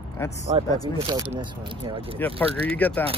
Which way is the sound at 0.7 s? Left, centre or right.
Centre.